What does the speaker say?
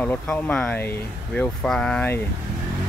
รถเข้าใหม่เวลไฟ